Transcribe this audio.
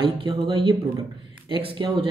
क्या होगा, ये प्रोडक्ट, एक्स क्या हो जाएगा।